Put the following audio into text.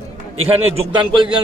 এখানে যোগদান করেছিলেন।